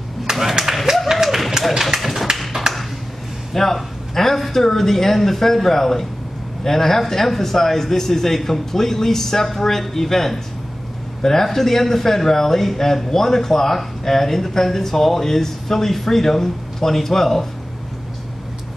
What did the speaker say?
Now, after the End the Fed rally, and I have to emphasize this is a completely separate event, but after the End the Fed rally at 1 o'clock at Independence Hall is Philly Freedom 2012.